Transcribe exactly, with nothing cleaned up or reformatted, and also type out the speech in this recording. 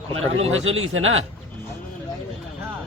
আমার আলম ভাই চলে গেছে না?